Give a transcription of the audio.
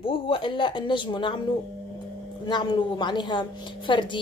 والا نجمو نعملو معناها فردي.